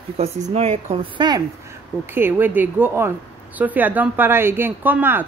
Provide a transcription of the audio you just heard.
Because it's not yet confirmed. Okay, where they go on. Sophia don para again come out.